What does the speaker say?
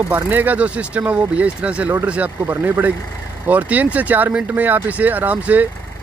भरने का जो सिस्टम है वो भैया इस तरह से लोडर से आपको भरनी पड़ेगी और 3 से 4 मिनट में आप इसे आराम से।